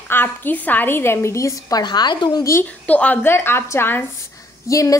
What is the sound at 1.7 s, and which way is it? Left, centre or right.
Speech, left.